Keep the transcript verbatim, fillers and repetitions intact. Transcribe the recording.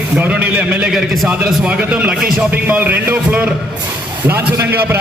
గౌరవనీయులు ఎమ్మెల్యే గారికి సాదర స్వాగతం. Lucky shopping mall రెండో ఫ్లోర్ లాంఛనంగా.